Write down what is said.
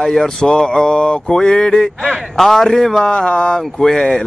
Yar sooco ku idhi arrimahan ku hel.